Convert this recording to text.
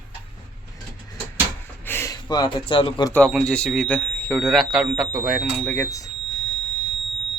पहा, आता चालू करतो आपण जेसीबी. इथं एवढी राख काढून टाकतो बाहेर, मग लगेच.